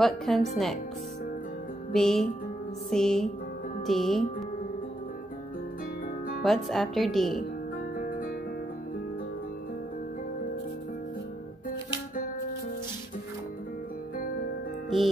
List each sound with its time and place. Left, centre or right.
0.0 s speech: centre
1.9 s speech: centre
6.4 s speech: centre
8.0 s music: left
14.9 s speech: centre